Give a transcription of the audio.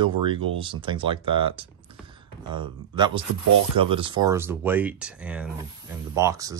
Silver Eagles and things like that. That was the bulk of it as far as the weight and the boxes.